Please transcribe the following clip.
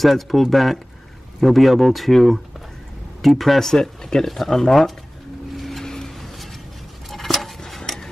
That's pulled back, you'll be able to depress it to get it to unlock.